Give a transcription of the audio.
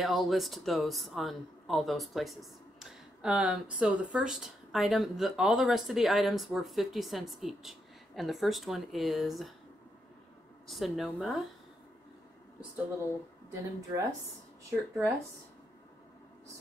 I'll list those on all those places. So the first item, all the rest of the items were 50 cents each. And the first one is Sonoma, just a little denim dress, shirt dress.